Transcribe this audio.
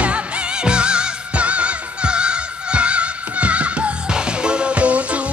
I wanna go to.